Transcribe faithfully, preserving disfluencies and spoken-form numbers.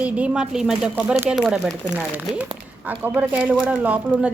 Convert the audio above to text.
ఈ డీమార్ట్లో ఈ మధ్య కొబ్బరికాయలు కూడా పెడుతున్నారండి. ఆ కొబ్బరికాయలు కూడా లోపల ఉన్నది.